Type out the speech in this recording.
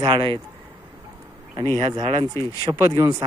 झाडं आहेत आणि ह्या झाडांची शपथ घेऊन.